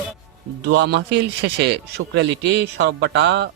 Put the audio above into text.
দোয়া মাহফিল শেষে শোক র্যালিটি সরফভাটা।